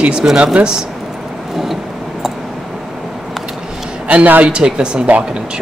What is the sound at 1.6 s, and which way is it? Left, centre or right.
Vehicle, centre.